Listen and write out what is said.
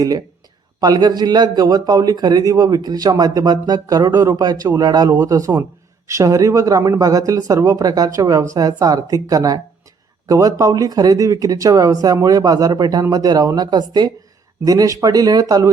दिले. पालघर जिल्ह्यात गवतपावली खरेदी व विक्रीच्या माध्यमातून करोडो रुपयाची उलाढाल होत असून शहरी व ग्रामीण भागातील सर्व प्रकारच्या व्यवसायाचा आर्थिक कणा आहे. गवतपावली खरेदी विक्रीच्या व्यवसायामुळे बाजारपेठांमध्ये रौनक असते. दिनेश पाटील हे तालुक्यात.